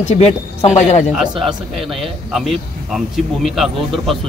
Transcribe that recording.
भेट संभाजीराजेंची. असं काही नाही आहे. आम्ही आमची भूमिका अगोदरपासून.